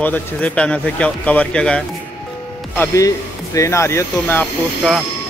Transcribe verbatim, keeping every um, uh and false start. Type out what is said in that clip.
बहुत अच्छे से पैनल से क्या कवर किया गया है। अभी ट्रेन आ रही है तो मैं आपको उसका।